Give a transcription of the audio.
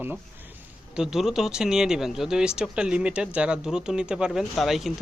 তো দ্রুত হচ্ছে নিয়ে নেবেন, যদিও স্টকটা লিমিটেড, যারা দ্রুত নিতে পারবেন তারাই কিন্তু।